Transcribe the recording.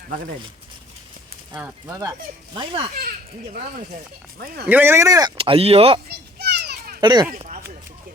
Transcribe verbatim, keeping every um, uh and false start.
பக்கத்து ஆ பாபா மைமா இங்க வா சார் மைமா. இங்க இங்க இங்க ஐயோ, எடுங்க.